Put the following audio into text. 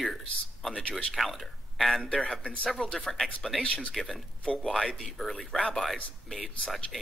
Years on the Jewish calendar. And there have been several different explanations given for why the early rabbis made such a